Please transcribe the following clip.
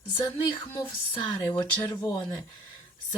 За них, мов зарево червоне.